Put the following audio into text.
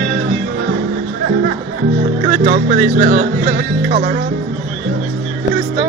Look at the dog with his little collar on. Look at this dog.